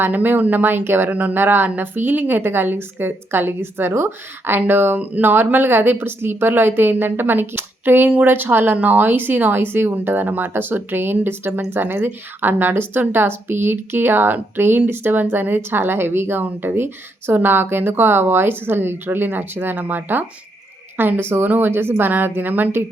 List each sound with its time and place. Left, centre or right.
0.0 s a woman's voice: right
19.7 s a woman's voice: right